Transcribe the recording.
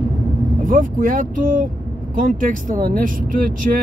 В която контекста на нещото е, че